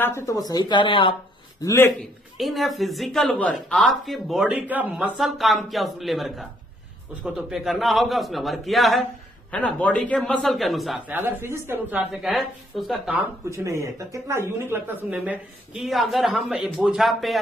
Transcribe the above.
से तो वो सही कह रहे हैं आप, लेकिन इन ए फिजिकल वर्क आपके बॉडी का मसल काम किया उस लेबर का, उसको तो पे करना होगा, उसमें वर्क किया है, है ना, बॉडी के मसल के अनुसार से। अगर फिजिक्स के अनुसार से कहें तो उसका काम कुछ नहीं है। तो कितना यूनिक लगता है सुनने में कि अगर हम बोझा पे।